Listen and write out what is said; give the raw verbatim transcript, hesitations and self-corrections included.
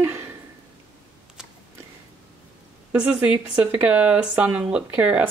This is the Pacifica Sun and Lip Care.